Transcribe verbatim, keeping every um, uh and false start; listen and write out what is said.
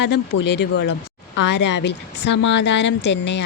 പുലരുവോളം ആ രാവിൽ സമാധാനം തന്നെയായിരുന്നു.